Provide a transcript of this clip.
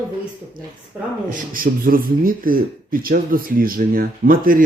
Виступлять з промовами. Щоб зрозуміти під час дослідження матеріалу.